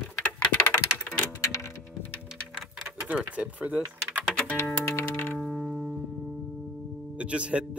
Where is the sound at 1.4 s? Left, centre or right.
Left.